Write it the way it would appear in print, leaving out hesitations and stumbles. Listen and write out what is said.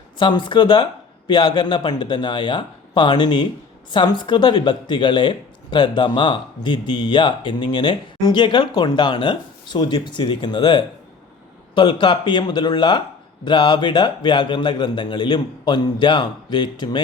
സംസ്കൃത വ്യാകരണ പണ്ഡിതനായ പാണിനി സംസ്കൃത വിഭക്തികളെ പ്രഥമ, ദ്വിതീയ എന്നിങ്ങനെ സംഖ്യകൾ കൊണ്ടാണ് സൂചിപ്പിച്ചിരിക്കുന്നത്. തൊൽക്കാപ്പിയം മുതലുള്ള ദ്രാവിഡ വ്യാകരണ ഗ്രന്ഥങ്ങളിലും ഒൻറാം, വേറ്റുമൈ.